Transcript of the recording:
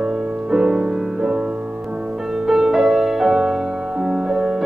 (no speech)